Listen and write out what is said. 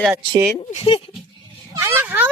যাচ্ছেন।